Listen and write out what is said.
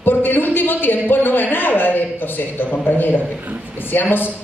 Porque el último tiempo no ganaba adeptos esto, compañeros, que seamos.